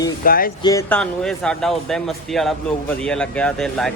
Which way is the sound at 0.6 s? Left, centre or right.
Centre.